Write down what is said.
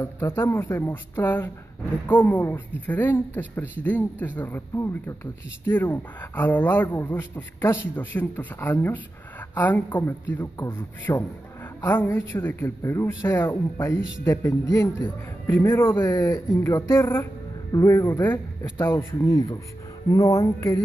Tratamos de mostrar de cómo los diferentes presidentes de República que existieron a lo largo de estos casi 200 años han cometido corrupción, han hecho de que el Perú sea un país dependiente, primero de Inglaterra, luego de Estados Unidos. No han querido.